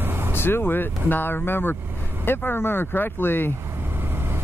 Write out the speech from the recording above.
to it. Now, if I remember correctly,